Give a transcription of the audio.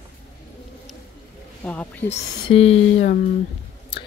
Alors après, c'est.